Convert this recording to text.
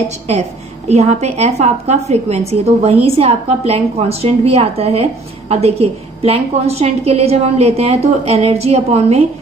HF। यहाँ पे F आपका फ्रीक्वेंसी है, तो वहीं से आपका प्लैंक कांस्टेंट भी आता है। अब देखिए प्लैंक कांस्टेंट के लिए जब हम लेते हैं तो एनर्जी अपॉन में